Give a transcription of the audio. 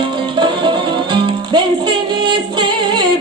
Ben seni.